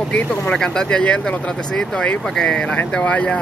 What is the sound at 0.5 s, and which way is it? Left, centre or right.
Speech, centre.